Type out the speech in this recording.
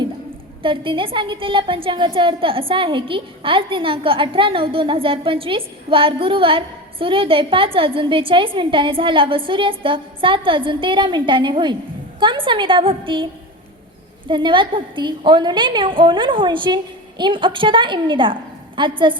तर तिने सांगितलेल्या पंचांगाचा अर्थ असा आहे की आज दिनांक 18/9/2025, वार गुरुवार, सूर्योदय 5 वाजून 42 मिनिटाने झाला व सूर्यास्त 7 वाजून 13 मिनिटाने होईल. 감사합니다 भक्ती. धन्यवाद भक्ती. 오늘의 명 오는 혼신 임 अक्षदा 입니다. आजचा.